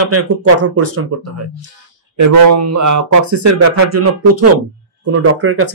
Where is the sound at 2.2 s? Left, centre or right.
Right.